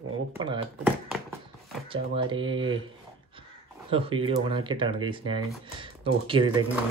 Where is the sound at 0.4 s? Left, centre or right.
Centre.